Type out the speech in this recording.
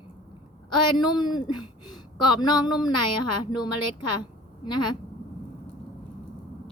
เอ้ยนุ่ม กรอบนอกนุ่มในอะค่ะ ดูเมล็ดค่ะนะคะ